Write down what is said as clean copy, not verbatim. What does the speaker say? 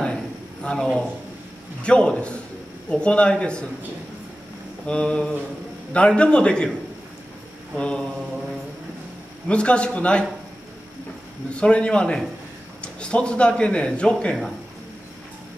行です。行いです。誰でもできる。難しくない。それにはね、一つだけね、条件がある。